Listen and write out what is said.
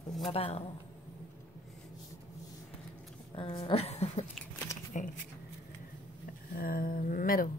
Wow. Okay. Metal.